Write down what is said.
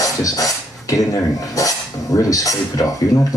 Just get in there and really scrape it off. You're not